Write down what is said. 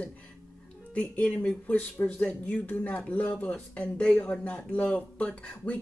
The enemy whispers that you do not love us and they are not loved, but we